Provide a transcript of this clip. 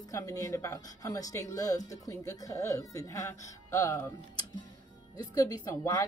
Coming in about how much they love the Queen of Cups and how this could be some